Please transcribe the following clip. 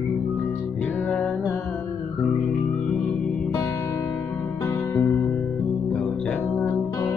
Bila nanti kau jangan.